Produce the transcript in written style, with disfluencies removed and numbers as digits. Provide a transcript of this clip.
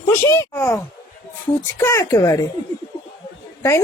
খুশি? ফুচকা একেবারে, তাই না?